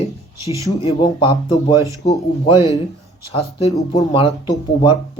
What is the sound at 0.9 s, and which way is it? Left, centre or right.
Speech, centre.